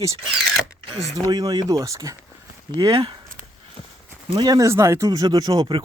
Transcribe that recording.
З двойної доски. Є. Ну, я не знаю, тут вже до чого.